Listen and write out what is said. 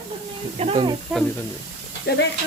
ก็ได้ ต้นนี้ต้นนี้ จะได้